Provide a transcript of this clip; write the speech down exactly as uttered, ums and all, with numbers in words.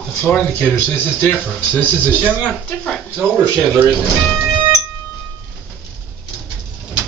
The floor indicators, this is different. This is a Schindler? Different. It's an older Schindler, isn't it?